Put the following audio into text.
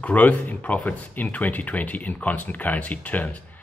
Growth in profits in 2020 in constant currency terms.